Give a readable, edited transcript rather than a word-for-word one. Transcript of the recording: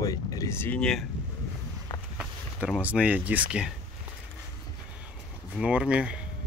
Резине. Тормозные диски в норме.